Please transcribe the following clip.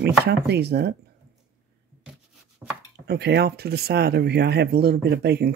Let me chop these up. Okay, off to the side over here, I have a little bit of bacon.